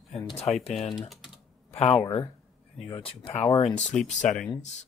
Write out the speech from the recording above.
and type in power, and you go to power and sleep settings.